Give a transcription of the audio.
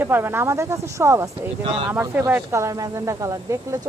পারবেন, আমাদের কাছে সব আছে। এই যে দেখেন, আমার favourite colour magenta colour, দেখলে।